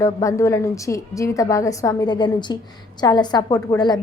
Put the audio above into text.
బంధువుల నుంచి, జీవిత భాగస్వామి దగ్గర నుంచి చాలా సపోర్ట్ కూడా.